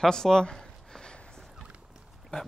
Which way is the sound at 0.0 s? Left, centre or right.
Centre.